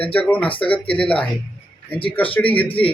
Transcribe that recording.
त्यांच्याकडून हस्तगत केलेला आहे. यांची कस्टडी घेतली.